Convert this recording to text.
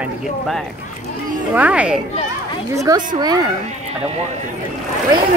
To get back. Why? Just go swim. I don't want to. Wait.